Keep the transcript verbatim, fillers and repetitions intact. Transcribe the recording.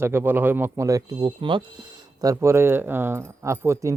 যাকে বলা হয় মখমলের একটি বুকমার্ক। তারপরে আপু তিন।